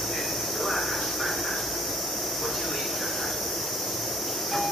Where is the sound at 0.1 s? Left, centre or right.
Centre.